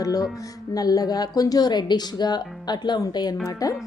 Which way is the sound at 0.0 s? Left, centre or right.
Left.